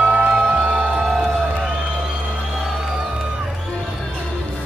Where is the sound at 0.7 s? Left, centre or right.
Right.